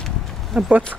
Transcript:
I bought